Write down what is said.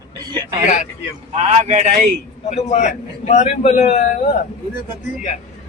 હા, બેઠા ઈ. મારી ભલે.